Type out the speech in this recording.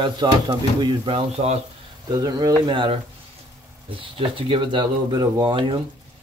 Red sauce, some people use brown sauce. Doesn't really matter. It's just to give it that little bit of volume.